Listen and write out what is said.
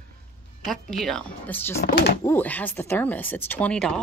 That, you know, that's just, ooh, it has the thermos. It's $20.